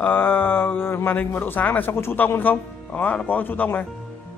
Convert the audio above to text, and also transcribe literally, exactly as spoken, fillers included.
Uh, màn hình và độ sáng này, xem có True Tone không? Đó, nó có True Tone này.